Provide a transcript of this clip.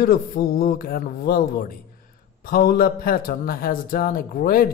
Beautiful look and well body. Paula Patton has done a great